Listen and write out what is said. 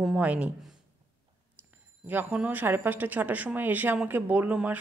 ঘুম হয়নি। যখন ও 5:30 6টার সময় এসে আমাকে বললো, মা।